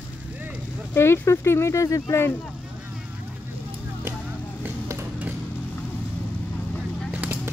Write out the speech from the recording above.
850 meter zip line.